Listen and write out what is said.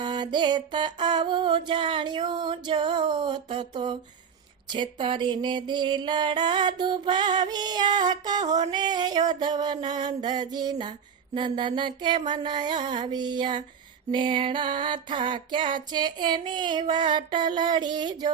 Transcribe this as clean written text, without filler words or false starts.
દેત આવું જાણ્યું જોત તો. છેતરીને દિલડા દુભાવ્યા, કહો ને યોધવ નંદજીના નંદન કે મન આવ્યા. નેણા થાક્યા છે એની વાટ લડી.